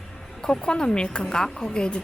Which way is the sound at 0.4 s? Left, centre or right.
Centre.